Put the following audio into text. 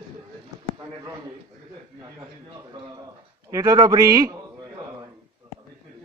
Je to dobrý?